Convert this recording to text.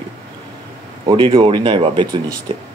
降りる降りないは別にして。